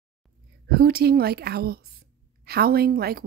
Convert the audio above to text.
Hooting like owls, howling like